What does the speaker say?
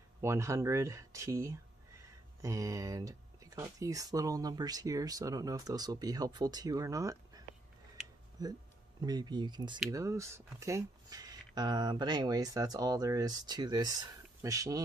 100T, and they got these little numbers here, so I don't know if those will be helpful to you or not, but maybe you can see those. Okay, but anyways, that's all there is to this machine.